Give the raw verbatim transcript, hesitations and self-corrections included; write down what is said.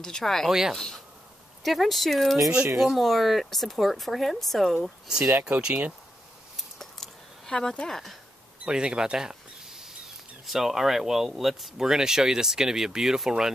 To try. Oh yeah. Different shoes with New shoes. A little more support for him. So see that, Coach Ian? How about that? What do you think about that? So, all right, well, let's, we're gonna show you this is gonna be a beautiful run.